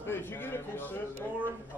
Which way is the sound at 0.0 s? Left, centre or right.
Left.